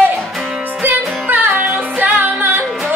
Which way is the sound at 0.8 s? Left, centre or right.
Right.